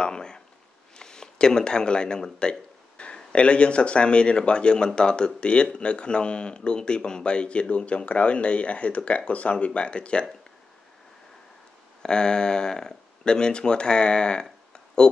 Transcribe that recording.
ំចឹងបន្ថែមកន្លែងហ្នឹងបន្តិច។ ឥឡូវយើងសិក្សាមេរៀនរបស់យើងបន្តទៅទៀត នៅក្នុងដួងទី8 ជាដួងចុងក្រោយនៃអហេតុកកុសលវិបាកចិត្ត ដែលមានឈ្មោះថា។